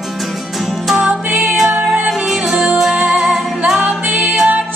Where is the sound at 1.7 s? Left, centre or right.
Right.